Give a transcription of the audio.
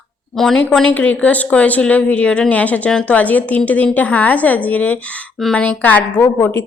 অনেক অনেক রিকোয়েস্ট করেছিল ভিডিওটা নিয়ে আসার জন্য। তো আজকে তিনটে তিনটে হাঁস আজকে মানে কাটবো বটি।